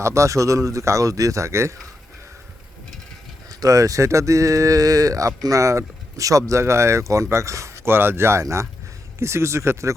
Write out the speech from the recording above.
দাতা সৌজন্য যদি কাগজ দিয়ে থাকে, তো সেটা দিয়ে আপনার সব জায়গায় কন্ট্রাক্ট করা যায় না, কিছু কিছু ক্ষেত্রে।